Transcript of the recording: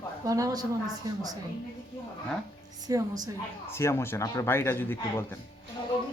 আমার নাম হচ্ছে মোহাম্মদ সিয়াম হোসেন। হ্যাঁ, সিয়াম হোসেন। সিয়াম হোসেন, আপনার বাড়িটা যদি একটু বলতেন।